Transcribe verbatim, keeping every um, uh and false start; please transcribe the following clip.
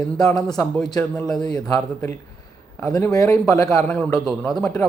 എന്താണെന്ന് സംഭവിച്ചതെന്നുള്ളത് യഥാർത്ഥത്തിൽ അതിന് വേറെയും പല കാരണങ്ങളുണ്ടെന്ന് തോന്നുന്നു. അത് മറ്റൊരു.